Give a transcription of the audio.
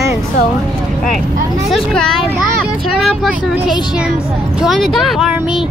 And so, alright, subscribe, turn on post notifications, join the Dip Army.